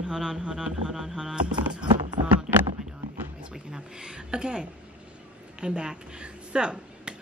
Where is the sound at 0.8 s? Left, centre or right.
Centre.